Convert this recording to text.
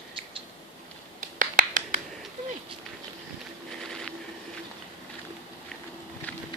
Come here.